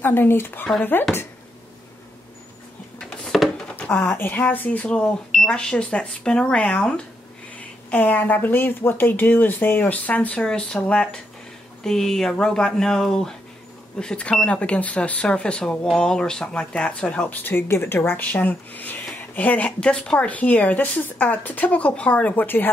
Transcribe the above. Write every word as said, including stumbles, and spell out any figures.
Underneath part of it. Uh, it has these little brushes that spin around, and I believe what they do is they are sensors to let the uh, robot know if it's coming up against the surface of a wall or something like that, so it helps to give it direction. It, this part here, this is uh, the typical part of what you have.